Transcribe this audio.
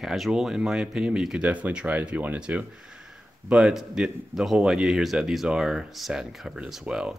Casual in my opinion, but you could definitely try it if you wanted to. But the whole idea here is that these are satin covered as well.